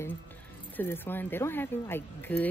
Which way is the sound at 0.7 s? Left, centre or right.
Centre.